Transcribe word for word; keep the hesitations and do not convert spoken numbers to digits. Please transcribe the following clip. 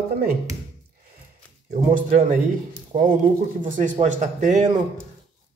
Também. Eu mostrando aí qual o lucro que vocês podem estar tendo.